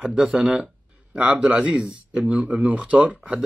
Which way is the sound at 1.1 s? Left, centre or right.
Right.